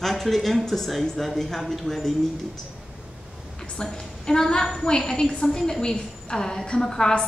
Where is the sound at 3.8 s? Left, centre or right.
Centre.